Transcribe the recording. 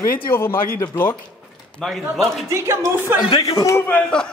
Weet u over Maggie De Block? Maggie De Block? Een dikke moef. Een dikke moef is!